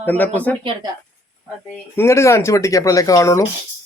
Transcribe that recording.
എന്താ ഇങ്ങോട്ട് കാണിച്ചു പട്ടിക്ക്, അപ്പോഴല്ലേ കാണുള്ളൂ.